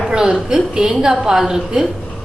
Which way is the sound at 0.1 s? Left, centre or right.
Centre.